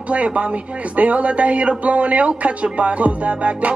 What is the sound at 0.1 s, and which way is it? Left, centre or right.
A man's voice, right.